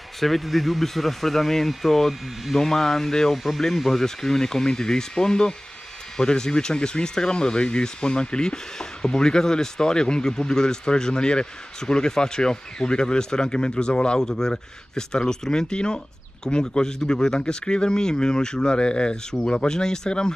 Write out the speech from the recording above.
Se avete dei dubbi sul raffreddamento, domande o problemi, potete scrivermi nei commenti, vi rispondo. Potete seguirci anche su Instagram, dove vi rispondo anche lì. Ho pubblicato delle storie, comunque pubblico delle storie giornaliere su quello che faccio. Io ho pubblicato delle storie anche mentre usavo l'auto per testare lo strumentino. Comunque qualsiasi dubbio potete anche scrivermi, il mio numero di cellulare è sulla pagina Instagram.